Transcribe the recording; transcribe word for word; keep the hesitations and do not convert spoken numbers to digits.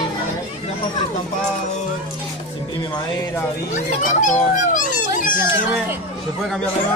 Gran parte de estampado, se imprime madera, vidrio, cartón. Y se imprime, se puede cambiar la imagen.